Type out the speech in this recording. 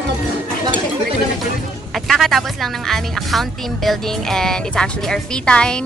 At kakatapos lang ng aming account team building and it's actually our free time.